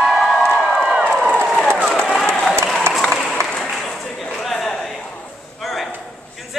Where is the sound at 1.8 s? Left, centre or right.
Centre.